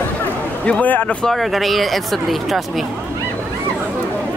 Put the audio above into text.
You put it on the floor, you're gonna eat it instantly. Trust me.